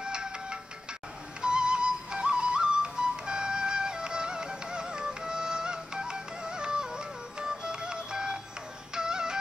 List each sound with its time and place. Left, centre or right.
0.0 s music: right